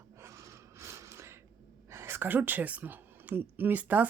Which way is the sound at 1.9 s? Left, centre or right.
Right.